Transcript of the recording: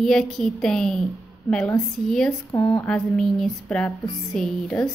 E aqui tem melancias com as minis para pulseiras.